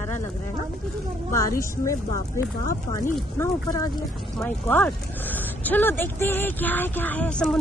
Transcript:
प्यारा लग रहा है ना बारिश में। बाप रे बाप, पानी इतना ऊपर आ गया, my God. चलो देखते हैं क्या है क्या है समुद्र।